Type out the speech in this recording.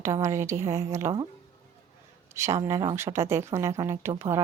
আমার রেডি হয়ে গেল। সামনের অংশটা দেখুন এখন একটু ভরা।